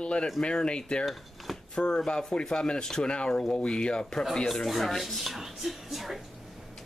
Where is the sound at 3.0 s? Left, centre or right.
Left.